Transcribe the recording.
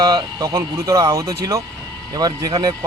তখন গুরুতর আহত ছিল। এবার যেখানে।